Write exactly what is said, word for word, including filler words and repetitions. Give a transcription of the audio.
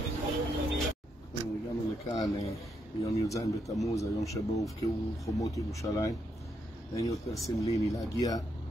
אנחנו הגענו לכאן ביום י"ז בתמוז, היום שבו הובקעו חומות ירושלים. אין יותר סמלי מלהגיע.